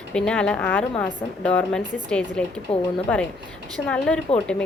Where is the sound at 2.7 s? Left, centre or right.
Left.